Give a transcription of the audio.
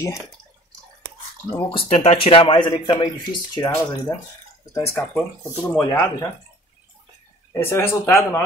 Não vou tentar tirar mais ali, que tá meio difícil tirá-las ali dentro. Estão escapando, tá tudo molhado já. Esse é o resultado.